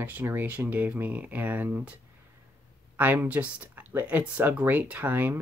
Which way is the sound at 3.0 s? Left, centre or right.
Right.